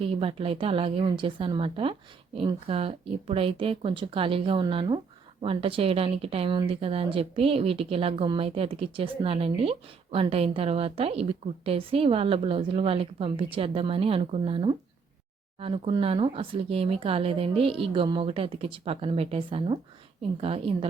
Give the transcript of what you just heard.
ఈ బట్టలు అయితే అలాగే ఉంచేసాను అనమాట. ఇంకా ఇప్పుడైతే కొంచెం ఖాళీగా ఉన్నాను, వంట చేయడానికి టైం ఉంది కదా అని చెప్పి వీటికి ఇలా గొమ్మ అయితే అతికిచ్చేస్తున్నానండి. వంట అయిన తర్వాత ఇవి కుట్టేసి వాళ్ళ బ్లౌజులు వాళ్ళకి పంపించేద్దామని అనుకున్నాను. అసలు ఏమీ కాలేదండి. ఈ గొమ్మ ఒకటి అతికిచ్చి పక్కన పెట్టేశాను. ఇంకా ఇంత.